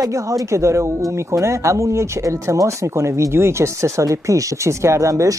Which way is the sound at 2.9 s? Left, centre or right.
Right.